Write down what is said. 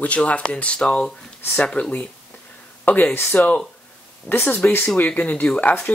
which you'll have to install separately. Okay, so this is basically what you're going to do. After